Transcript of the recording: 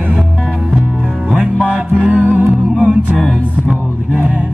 When my blue moon turns to gold again.